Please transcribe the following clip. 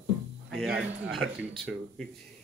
I guarantee you. I do too.